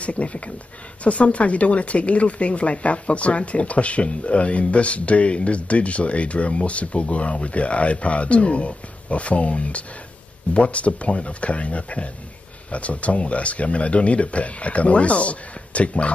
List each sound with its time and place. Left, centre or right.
0.0 s speech: left